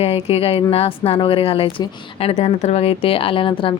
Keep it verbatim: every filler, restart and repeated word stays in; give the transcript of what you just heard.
आहे की गाईंना स्नान वगैरे घालायची. आणि त्यानंतर बघा इथे आल्यानंतर.